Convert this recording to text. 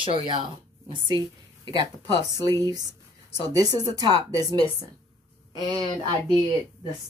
Show y'all. You see, it got the puff sleeves. So this is the top that's missing. And I did the